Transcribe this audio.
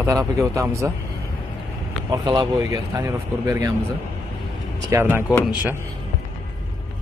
Tarafiga o'tamiz. Orqa лобовой ga тонировка urib berganmiz. Ichkaridan ko'rinishi.